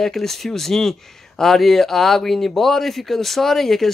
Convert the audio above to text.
Aqueles fiozinhos, a areia, a água indo embora e ficando só areia. Aqueles